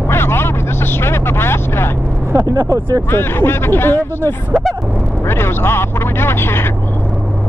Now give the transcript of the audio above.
Where are we? This is straight up Nebraska. I know, seriously. Where the cows? Radio's off. What are we doing here?